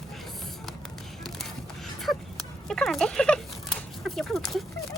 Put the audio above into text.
첫 욕하면 안 돼? 아, 욕하면 어떡해?